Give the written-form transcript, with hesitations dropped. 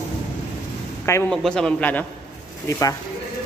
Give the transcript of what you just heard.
Kaya mo magbasa man plano? Hindi pa.